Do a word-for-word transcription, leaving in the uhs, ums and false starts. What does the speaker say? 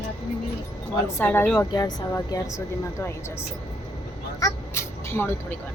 વલસાડ આવ્યું અગિયાર સવા અગિયાર સુધીમાં તો આવી જશે. મળું થોડીક વાર.